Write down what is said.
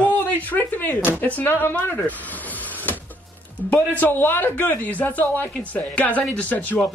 Whoa, they tricked me. It's not a monitor. But it's a lot of goodies, that's all I can say. Guys, I need to set you up.